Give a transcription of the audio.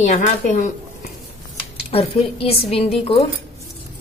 यहाँ पे हम और फिर इस बिंदी को।